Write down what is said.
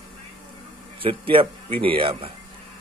Setiap ini ya.